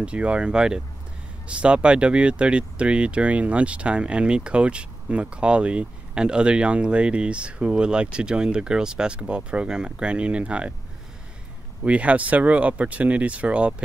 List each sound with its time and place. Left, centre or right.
0.0 s speech: centre
11.8 s speech: right